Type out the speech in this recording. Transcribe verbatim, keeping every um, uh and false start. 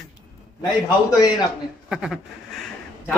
नहीं, भाव तो ये ना अपने।